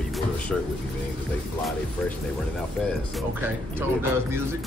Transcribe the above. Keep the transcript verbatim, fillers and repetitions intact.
You order a shirt with me, man, because they fly, they fresh, and they running out fast. So Okay, Tone Does Music.